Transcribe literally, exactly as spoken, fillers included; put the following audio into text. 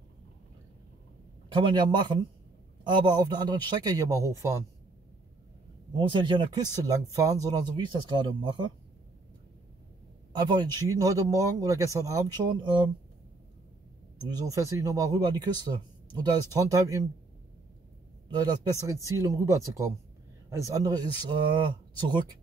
Kann man ja machen, aber auf einer anderen Strecke hier mal hochfahren. Man muss ja nicht an der Küste lang fahren, sondern so wie ich das gerade mache. Einfach entschieden heute Morgen oder gestern Abend schon, ähm, wieso fährst du nicht nochmal rüber an die Küste? Und da ist Trondheim eben äh, das bessere Ziel, um rüberzukommen. Alles andere ist äh, zurück.